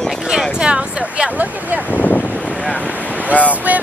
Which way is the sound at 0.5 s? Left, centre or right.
Right.